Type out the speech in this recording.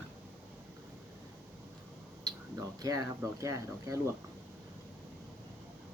ดอกแคครับ ดอกแค ดอกแคลวก